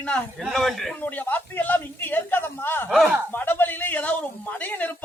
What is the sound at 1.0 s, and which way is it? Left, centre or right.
Speech, left.